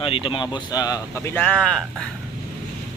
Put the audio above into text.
Dito mga boss sa kabila.